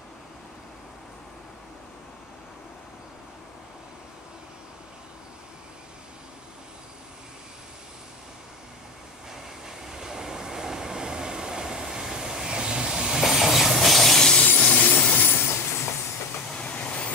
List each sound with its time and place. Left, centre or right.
9.3 s train: centre
14.4 s train: left
16.5 s train: left